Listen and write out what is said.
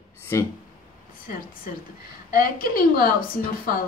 Sim. Certo, certo. Que língua o senhor fala?